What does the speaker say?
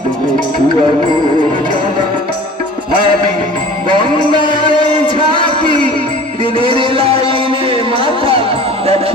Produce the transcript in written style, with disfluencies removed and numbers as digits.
একটু আবর্জনা। ভাবি গঙ্গায় ঝাঁপি, রেলের লাইনে মাথা।